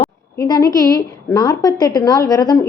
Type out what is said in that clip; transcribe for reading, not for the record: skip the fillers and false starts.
இந்த அன்னைக்கு 48 நாள் விரதம்.